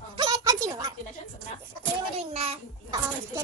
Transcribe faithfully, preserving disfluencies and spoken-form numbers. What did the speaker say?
I haven't seen in a while. Today we're doing math. Um,